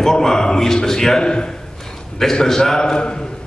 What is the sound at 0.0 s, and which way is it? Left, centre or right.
A man's voice, centre.